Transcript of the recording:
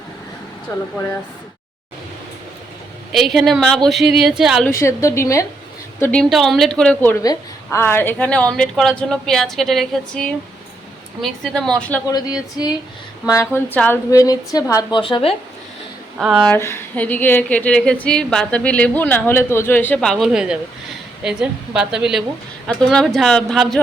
চলো পরে আসছি। এইখানে মা বসিয়ে দিয়েছে আলু সেদ্ধ ডিমের, তো ডিমটা অমলেট করে করবে। আর এখানে অমলেট করার জন্য পেঁয়াজ কেটে রেখেছি, মিক্সিতে মশলা করে দিয়েছি। মা এখন চাল ধুয়ে নিচ্ছে, ভাত বসাবে। আর এদিকে কেটে রেখেছি বাতাবি লেবু, না হলে তোজো এসে পাগল হয়ে যাবে। এই যে বাতাবি লেবু। আর তোমরা ভাবছো।